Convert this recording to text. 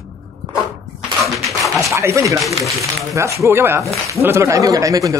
Start అయిపోయింది ఇక్కడ. शुरू हो गया भैया. చలో చలో, టైం हो गया, టైం అయిపోయింది.